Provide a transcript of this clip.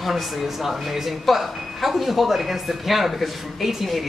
Honestly, it's not amazing, but how can you hold that against the piano because it's from 1880?